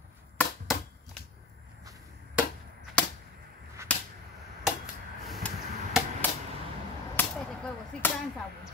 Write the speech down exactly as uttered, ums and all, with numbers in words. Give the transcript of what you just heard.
Ese juego sí cansa, güey.